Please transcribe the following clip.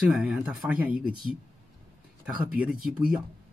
饲养员他发现一个鸡，它和别的鸡不一样。